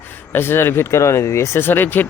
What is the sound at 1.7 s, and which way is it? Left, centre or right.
Speech, left.